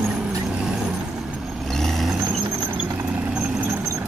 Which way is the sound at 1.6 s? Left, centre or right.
Centre.